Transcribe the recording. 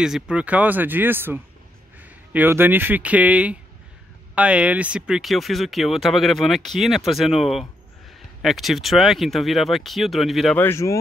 E por causa disso, eu danifiquei a hélice, porque eu fiz o quê? Eu tava gravando aqui, né, fazendo Active Track, então virava aqui, o drone virava junto.